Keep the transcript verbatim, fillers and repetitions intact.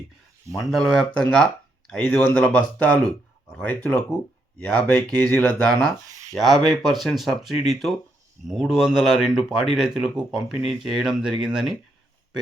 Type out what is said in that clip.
మండల వ్యాప్తంగా ఐదు వందల బస్తాలు రైతులకు యాభై కేజీల దానా యాభై పర్సెంట్ సబ్సిడీతో మూడు వందల రెండు పాడి రైతులకు పంపిణీ చేయడం జరిగిందని.